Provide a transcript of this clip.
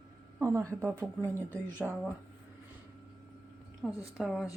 Ona chyba w ogóle nie dojrzała. A została.